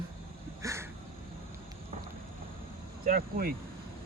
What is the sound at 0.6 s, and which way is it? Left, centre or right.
Crow, centre.